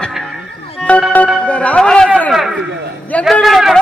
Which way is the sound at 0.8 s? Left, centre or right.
Centre.